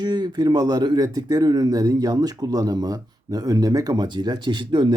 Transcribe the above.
Firmaları ürettikleri ürünlerin yanlış kullanımını önlemek amacıyla çeşitli önlemler